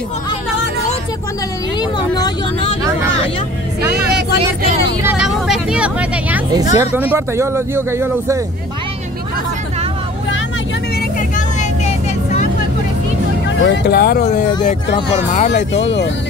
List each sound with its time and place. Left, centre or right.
1.8 s vehicle: centre
5.0 s vehicle: centre
6.5 s speech: centre
11.1 s vehicle: left
13.6 s speech: left
15.0 s speech: left